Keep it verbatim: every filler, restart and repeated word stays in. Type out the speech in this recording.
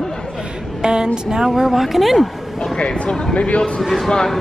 And now we're walking in. Okay, so maybe also this one.